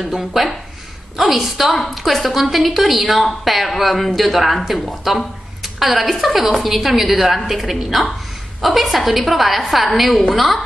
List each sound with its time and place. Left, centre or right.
0.0 s a woman's voice: centre